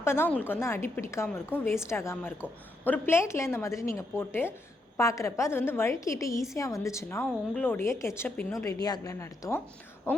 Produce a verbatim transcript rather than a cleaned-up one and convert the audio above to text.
அப்போ தான் உங்களுக்கு வந்து அடி பிடிக்காமல் இருக்கும், வேஸ்ட் ஆகாமல் இருக்கும். ஒரு பிளேட்டில் இந்த மாதிரி நீங்கள் போட்டு பார்க்குறப்ப அது வந்து வழுக்கிட்டு ஈஸியாக வந்துச்சுன்னா உங்களுடைய கெச்சப் இன்னும் ரெடி ஆகலைன்னு அர்த்தம்.